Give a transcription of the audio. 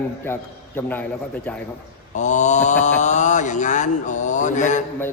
จากจำหน่ายแล้วก็จะจ่ายครับ อ๋อ อย่างนั้น อ๋อ คือไม่ นะ ไม่